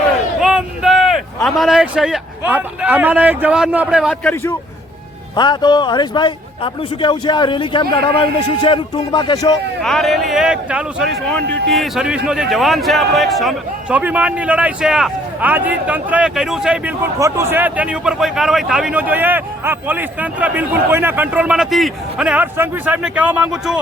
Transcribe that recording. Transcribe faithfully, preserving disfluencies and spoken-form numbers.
વંદે! અમારા એક શહી આપ- અમારા એક જવાનનો આપણે વાત કરીશું. હા, તો હરેશભાઈ, આપનું શું કહેવું છે? આ રેલી કેમ કાઢવામાં આવીને શું છે એનું ટૂંકમાં કહેશો? આ રેલી એક ચાલુ service, on duty સર્વિસનો જે જવાન છે આપણો, એક સ્વ- સ્વાભિમાનની લડાઈ છે. આ આ જે તંત્રએ કર્યું છે એ બિલકુલ ખોટું છે. તેની ઉપર કોઈ કાર્યવાહી થવી ન જોઈએ. આ પોલીસ તંત્ર બિલકુલ કોઈના કંટ્રોલમાં નથી અને હર્ષ સંઘવી સાહેબને કહેવા માંગુ છું.